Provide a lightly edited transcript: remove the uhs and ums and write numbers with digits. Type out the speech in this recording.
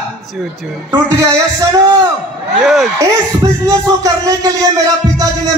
टूट गया। Yes no? Yes. इस बिजनेस को करने के लिए मेरा पिताजी ने।